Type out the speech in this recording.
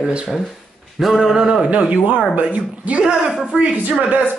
Your best friend? No, no, no, no, no, you are, but you can have it for free because you're my best